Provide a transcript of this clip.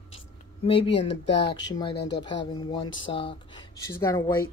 Maybe in the back she might end up having one sock. She's got a white